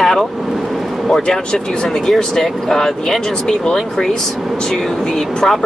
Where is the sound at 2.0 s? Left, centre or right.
Centre.